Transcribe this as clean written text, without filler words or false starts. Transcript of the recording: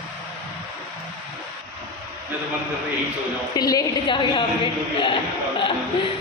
मैं तो मन कर रहा है यहीं सो जाऊँ, लेट जाओ यहाँ पे।